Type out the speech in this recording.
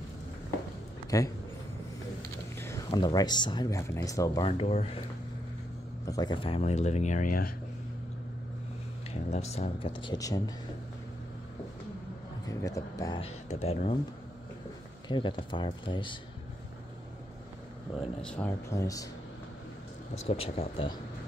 Okay. On the right side, we have a nice little barn door. Look like a family living area. Okay, left side, we got the kitchen. Okay, we got the bedroom. Okay, we got the fireplace. Really nice fireplace. Let's go check out the